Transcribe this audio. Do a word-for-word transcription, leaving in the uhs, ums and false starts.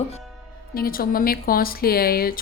നിങ്ങൾ ചുമ്മമേ കോസ്റ്റ്ലി ആയി.